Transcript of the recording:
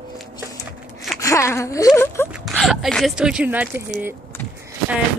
I just told you not to hit it. And